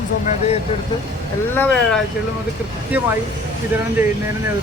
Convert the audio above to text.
സ്വമേധ ഏറ്റെടുത്ത് എല്ലാ വ്യാഴാഴ്ചകളിലും അത് കൃത്യമായി വിതരണം ചെയ്യുന്നതിന് നേതൃത്വം.